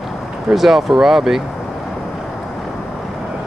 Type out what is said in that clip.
Here's Al-Farabi.